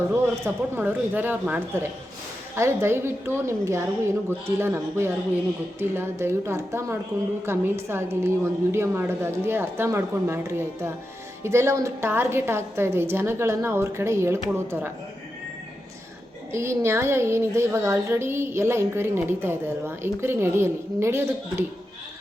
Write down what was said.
ಅವ್ರಿಗೆ ಸಪೋರ್ಟ್ ಮಾಡೋರು ಇದ್ದಾರೆ, ಅವ್ರು ಮಾಡ್ತಾರೆ. ಆದರೆ ದಯವಿಟ್ಟು ನಿಮ್ಗೆ ಯಾರಿಗೂ ಏನೂ ಗೊತ್ತಿಲ್ಲ, ನಮಗೂ ಯಾರಿಗೂ ಏನೂ ಗೊತ್ತಿಲ್ಲ. ದಯವಿಟ್ಟು ಅರ್ಥ ಮಾಡಿಕೊಂಡು ಕಮೆಂಟ್ಸ್ ಆಗಲಿ, ಒಂದು ವೀಡಿಯೋ ಮಾಡೋದಾಗಲಿ ಅರ್ಥ ಮಾಡ್ಕೊಂಡು ಮಾಡಿರಿ, ಆಯಿತಾ? ಇದೆಲ್ಲ ಒಂದು ಟಾರ್ಗೆಟ್ ಆಗ್ತಾಯಿದೆ ಜನಗಳನ್ನು ಅವ್ರ ಕಡೆ ಹೇಳ್ಕೊಳ್ಳೋ ಥರ. ಈ ನ್ಯಾಯ ಏನಿದೆ, ಇವಾಗ ಆಲ್ರೆಡಿ ಎಲ್ಲ ಎಂಕ್ವೈರಿ ನಡೀತಾ ಇದೆ ಅಲ್ವಾ? ಎಂಕ್ವೈರಿ ನಡೆಯಲಿ, ನಡೆಯೋದಕ್ಕೆ ಬಿಡಿ.